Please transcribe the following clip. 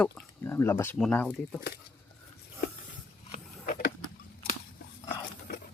Labas muna ako dito.